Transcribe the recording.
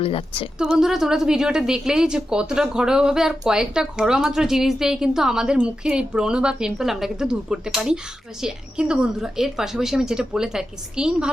যাচ্ছে। তো বন্ধুরা, তোমরা তো ভিডিওটা দেখলেই যে কতটা ঘরোয়াভাবে আর কয়েকটা ঘরোয়া মাত্র জিনিস দিয়েই কিন্তু আমাদের মুখের এই ব্রণ বা পিম্পল আমরা কিন্তু দূর করতে পারি। কিন্তু বন্ধুরা, এর পাশাপাশি আমি যেটা বলে থাকি, স্কিন ভালো।